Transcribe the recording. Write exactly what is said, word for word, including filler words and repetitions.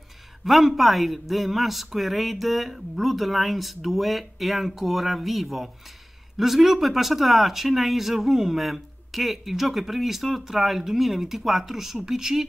Vampire the Masquerade Bloodlines due è ancora vivo. Lo sviluppo è passato a Chinese Room, che il gioco è previsto tra il duemilaventiquattro su P C.